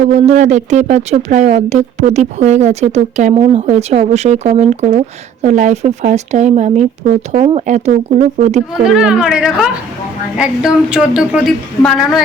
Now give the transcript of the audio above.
তো বন্ধুরা দেখতেই পাচ্ছ প্রায় অর্ধেক প্রদীপ হয়ে গেছে। তো কেমন হয়েছে অবশ্যই কমেন্ট করো। তো লাইফে ফার্স্ট টাইম আমি প্রথম এতগুলো প্রদীপ করলাম। আমার এই দেখো একদম 14 প্রদীপ বানানো।